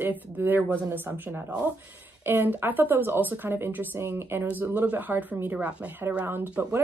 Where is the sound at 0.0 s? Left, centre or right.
Right.